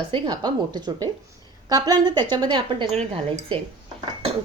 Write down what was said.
असे कापा, मोठे छोटे. कापल्यानंतर त्याच्यामध्ये आपण त्याच्यामध्ये घालायचे.